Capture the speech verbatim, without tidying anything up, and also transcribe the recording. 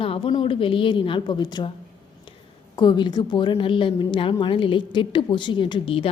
அவனோடு வெளியேறினாள் பவித்ரா. கோவிலுக்கு போகிற நல்ல மனநிலை கெட்டு போச்சு என்று கீதா.